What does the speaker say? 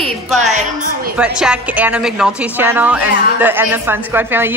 But check Anna McNulty's channel and the Fun Squad family.